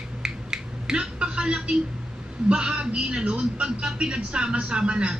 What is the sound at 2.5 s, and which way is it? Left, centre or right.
Speech, right.